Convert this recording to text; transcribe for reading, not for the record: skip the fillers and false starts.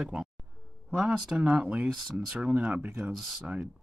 Well, last and not least, and certainly not because I